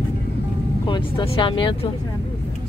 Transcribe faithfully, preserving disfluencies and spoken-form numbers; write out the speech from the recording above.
Com distanciamento.